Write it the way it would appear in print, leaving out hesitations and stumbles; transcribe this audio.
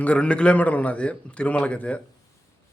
ఇంకా 2 కిలోమీటర్లు ఉన్నది తిరుమలకైతే.